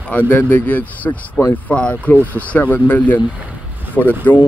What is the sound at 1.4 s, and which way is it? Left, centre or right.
Speech, left.